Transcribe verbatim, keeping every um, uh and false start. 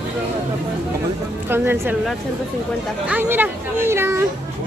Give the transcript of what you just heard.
Con el celular ciento cincuenta. ¡Ay, mira! ¡Mira!